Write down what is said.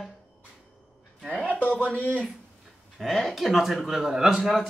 ए त पनि। ए के नचाहिने कुरा गरेर रक्सी खाला।